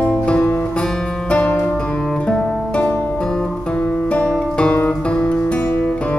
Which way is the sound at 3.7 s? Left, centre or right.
Left.